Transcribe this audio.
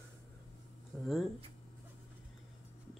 Đấy.